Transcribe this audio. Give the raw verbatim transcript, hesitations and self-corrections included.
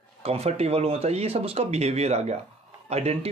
Comfortable होना चाहिए, ये सब उसका बिहेवियर आ गया। आइडेंटिटी।